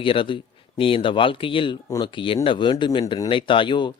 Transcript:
நீ இந்த வாழ்க்கையில் உனக்கு என்ன வேண்டும் என்று நினைத்தாயோ